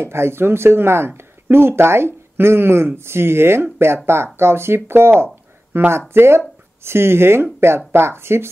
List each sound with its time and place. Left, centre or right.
0.0 s speech: right